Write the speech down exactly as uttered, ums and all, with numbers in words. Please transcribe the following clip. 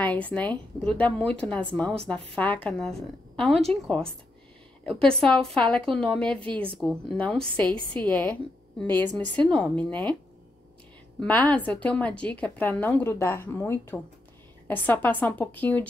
Né? Gruda muito nas mãos, na faca, nas... aonde encosta. O pessoal fala que o nome é visgo, não sei se é mesmo esse nome, né? Mas eu tenho uma dica para não grudar muito, é só passar um pouquinho de